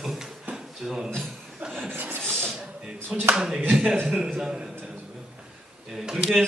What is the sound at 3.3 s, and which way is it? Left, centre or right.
A man's voice, centre.